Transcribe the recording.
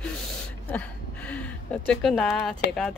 어쨌거나 제가.